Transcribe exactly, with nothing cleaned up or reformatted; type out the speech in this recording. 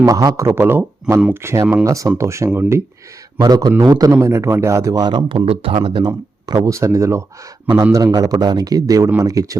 మహాకృపలో మనము క్షేమంగా సంతోషంగా ఉండి మరొక నూతనమైనటువంటి ఆదివారం పునరుత్థాన దినం ప్రభు సన్నిధిలో మనందరం గడపడానికి దేవుడు మనకిచ్చిన.